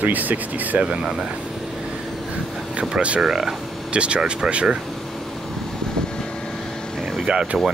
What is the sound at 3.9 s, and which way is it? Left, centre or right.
Speech, right.